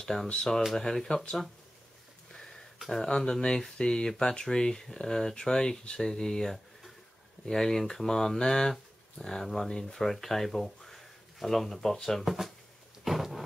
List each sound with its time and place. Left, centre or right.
0.0 s speech: centre
2.9 s speech: centre
12.3 s speech: centre
13.0 s thunder: centre